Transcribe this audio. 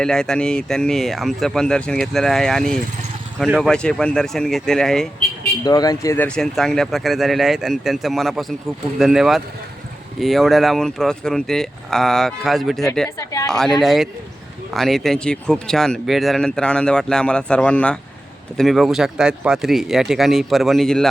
आहेत आणि त्यांनी आमचं पण दर्शन घेतलेलं आहे आणि खंडोबाचे पण दर्शन घेतलेले आहे. दोघांचे दर्शन चांगल्या प्रकारे झालेले आहेत आणि त्यांचं मनापासून खूप खूप धन्यवाद. एवढ्या लांबून प्रवास करून ते खास भेटीसाठी आलेले आहेत आणि त्यांची खूप छान भेट झाल्यानंतर आनंद वाटला आम्हाला सर्वांना. तर तुम्ही बघू शकतायत पाथरी या ठिकाणी, परभणी जिल्हा.